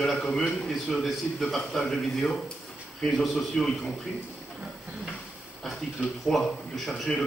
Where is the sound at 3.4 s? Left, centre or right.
Centre.